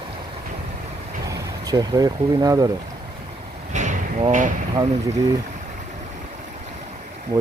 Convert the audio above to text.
چهره خوبی نداره. ما همینجوری.